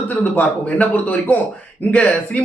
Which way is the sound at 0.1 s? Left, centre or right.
Left.